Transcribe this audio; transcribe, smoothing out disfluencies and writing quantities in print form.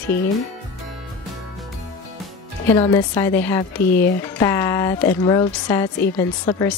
And on this side they have the bath and robe sets, even slipper